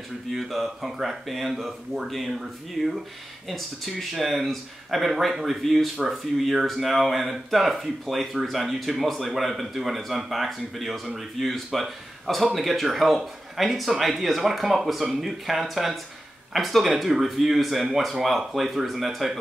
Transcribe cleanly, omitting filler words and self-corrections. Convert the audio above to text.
Review, the punk rock band of Wargame Review Institutions. I've been writing reviews for a few years now, and I've done a few playthroughs on YouTube. Mostly what I've been doing is unboxing videos and reviews, but I was hoping to get your help. I need some ideas. I want to come up with some new content. I'm still going to do reviews and once in a while playthroughs and that type of